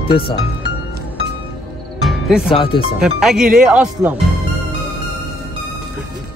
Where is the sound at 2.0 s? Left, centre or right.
Centre.